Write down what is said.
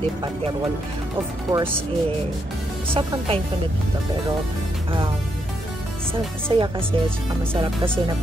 De Batirol. Of course, eh, second time ko na dito, pero saya kasi, tsaka masarap kasi na.